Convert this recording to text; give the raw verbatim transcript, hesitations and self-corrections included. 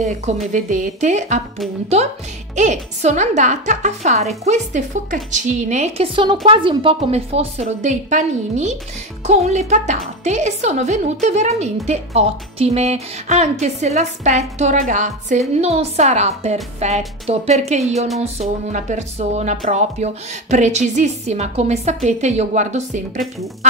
Come vedete appunto, e sono andata a fare queste focaccine che sono quasi un po' come fossero dei panini con le patate e sono venute veramente ottime, anche se l'aspetto, ragazze, non sarà perfetto perché io non sono una persona proprio precisissima, come sapete io guardo sempre più.